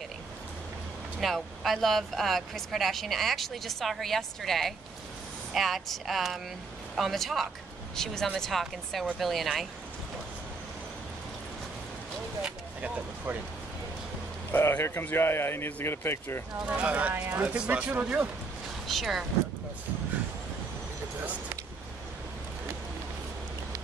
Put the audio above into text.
Kidding. No, I love Kris Kardashian. I actually just saw her yesterday at on The Talk. She was on The Talk, and so were Billy and I. I got that recorded. Oh, here comes Yaya. He needs to get a picture. Oh, yeah. Can I take a picture with you? Sure.